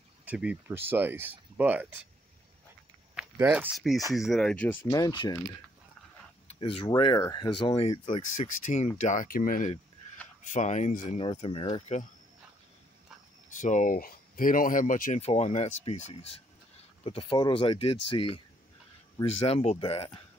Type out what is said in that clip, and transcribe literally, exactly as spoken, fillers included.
to be precise. But that species that I just mentioned is rare. Has only like sixteen documented finds in North America. So they don't have much info on that species. But the photos I did see resembled that.